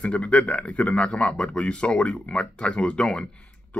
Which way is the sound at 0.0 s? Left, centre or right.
Left.